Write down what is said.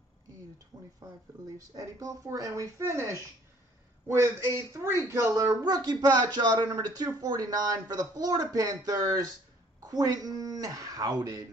8 of 25 for the Leafs, Eddie Belfour. And we finish with a three-color rookie patch auto number to 249 for the Florida Panthers, Quinton Howden.